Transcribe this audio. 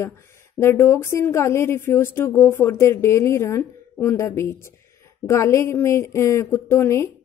The dogs in Galle refuse to go for their daily run on the beach. गाले में कुत्तों ने।